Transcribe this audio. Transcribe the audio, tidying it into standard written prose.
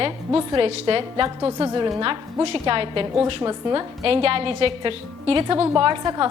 Bu süreçte laktozsuz ürünler bu şikayetlerin oluşmasını engelleyecektir. İrritable bağırsak